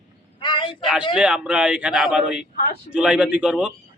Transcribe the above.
আসলে আমরা এখানে আবার ওই জুলাইবাতি করব।